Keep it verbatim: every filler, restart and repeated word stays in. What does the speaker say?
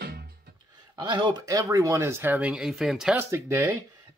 I hope everyone is having a fantastic day.